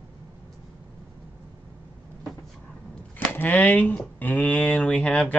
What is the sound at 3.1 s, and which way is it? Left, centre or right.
Speech, left.